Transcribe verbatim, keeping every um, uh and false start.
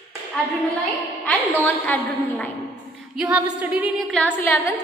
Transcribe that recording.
Adrenaline and non-adrenaline. You have studied in your class eleventh.